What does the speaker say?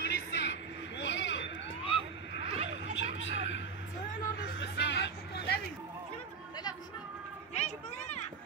نیستم.